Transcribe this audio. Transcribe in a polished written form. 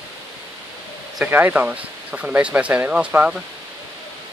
Zeg jij het anders? Ik zal voor de meeste mensen in Nederlands praten.